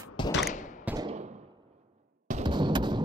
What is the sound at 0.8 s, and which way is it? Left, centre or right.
Fireworks, centre.